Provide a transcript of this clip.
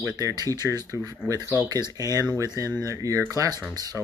With their teachers through with Focus and within your classrooms. So.